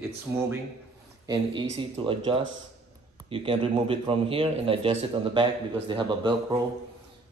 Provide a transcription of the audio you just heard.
It's moving and easy to adjust. You can remove it from here and adjust it on the back because they have a Velcro.